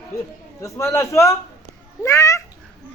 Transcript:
ইসমাইল আসো। না।